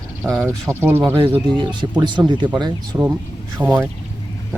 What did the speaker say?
সফলভাবে যদি সে পরিশ্রম দিতে পারে, শ্রম, সময়।